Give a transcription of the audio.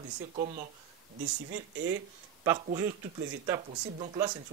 RDC comme des civils et parcourir toutes les étapes possibles. Donc là, ce ne sont